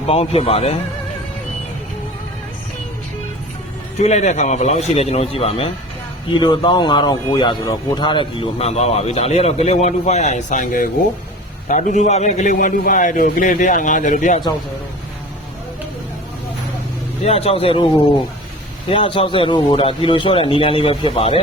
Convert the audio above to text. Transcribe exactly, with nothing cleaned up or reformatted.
ပေါင်းဖြစ်ပါတယ်ကျွေးလိုက်တဲ့အခါမှာဘယ်လောက်ရှိလဲကျွန်တော်ကြည့်ပါမယ်ကီလိုတစ်သောင်းငါးထောင့်ကိုးရာဆိုတော့ကိုထားတဲ့ကီလိုမှန်သွားပါပြီ။ဒါလေးကတော့ကလေးတစ်ရာ့နှစ်ဆယ့်ငါးရင်ဆိုင်ကယ်ကိုဒါတူတူပါပဲ။ကလေးတစ်ရာ့နှစ်ဆယ့်ငါးတို့ကလေးတစ်ရာ့ငါးဆယ်တို့တစ်ရာ့ခြောက်ဆယ်တို့တစ်ရာ့ခြောက်ဆယ်တို့ကိုတစ်ရာ့ခြောက်ဆယ်တို့ကိုဒါကီလိုလျှော့တဲ့နည်းလမ်းလေးပဲဖြစ်ပါတယ်။